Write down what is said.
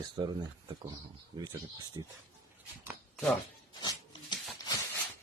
Сторони такого. Дивіться, не пустіть. Так.